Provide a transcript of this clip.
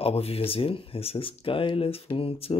Aber wie wir sehen, es ist geil, es funktioniert.